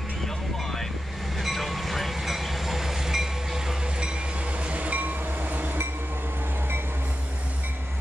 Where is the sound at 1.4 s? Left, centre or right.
Centre.